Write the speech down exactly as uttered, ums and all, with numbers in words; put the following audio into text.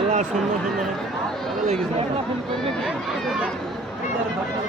শূন্য শূন্য।